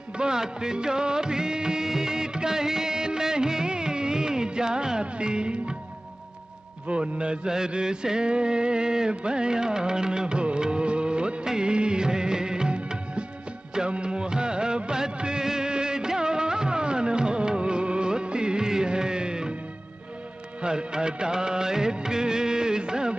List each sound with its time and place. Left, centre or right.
0.2 s music of bollywood: centre
6.9 s a man's voice: right
7.5 s music: centre
20.6 s music of bollywood: right